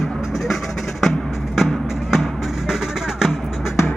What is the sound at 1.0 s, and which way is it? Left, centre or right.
Music, centre.